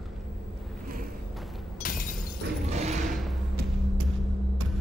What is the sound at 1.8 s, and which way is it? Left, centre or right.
Shatter, left.